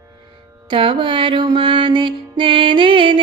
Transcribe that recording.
ತವರು ಮನೆ ನೆನೆ.